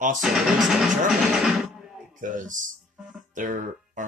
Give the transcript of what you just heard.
Also released in Germany, because there are